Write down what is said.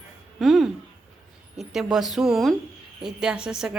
इथे बसून इथे असं सगळं.